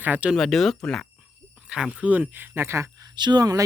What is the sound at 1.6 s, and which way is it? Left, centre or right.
Speech, centre.